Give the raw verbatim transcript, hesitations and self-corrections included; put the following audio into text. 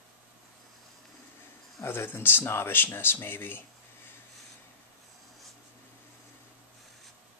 Other than snobbishness, maybe.